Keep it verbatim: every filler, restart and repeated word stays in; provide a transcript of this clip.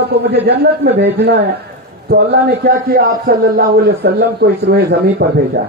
को मुझे जन्नत में भेजना है। तो अल्लाह ने क्या किया, आप सल्लल्लाहु अलैहि वसल्लम को इस रूए ज़मीन पर भेजा।